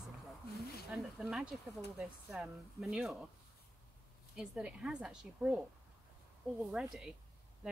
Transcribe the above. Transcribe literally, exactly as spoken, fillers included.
Basically. And the magic of all this um, manure is that it has actually brought already.